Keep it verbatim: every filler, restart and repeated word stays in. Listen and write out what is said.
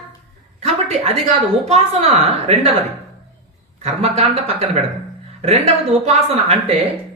కాబట్టి అది కాదు ఉపాసన. రెండవది కర్మకాండ పక్కన పెడదాం. రెండవది ఉపాసన అంటే.